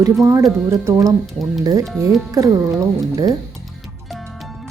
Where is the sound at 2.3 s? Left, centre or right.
Right.